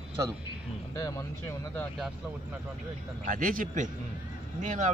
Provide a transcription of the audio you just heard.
చదువు. అంటే మంచి ఉన్నత క్యాస్ట్లో పుట్టినటువంటి వ్యక్తి అన్న. అదే చెప్పేది నేను.